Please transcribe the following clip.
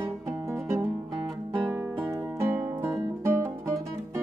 (no speech)